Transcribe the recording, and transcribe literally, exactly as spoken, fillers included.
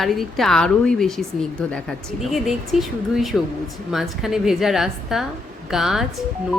চারিদিকটা আরোই বেশি স্নিগ্ধ দেখাচ্ছে। এদিকে দেখছি শুধুই সবুজ, মাঝখানে ভেজা রাস্তা, গাছ।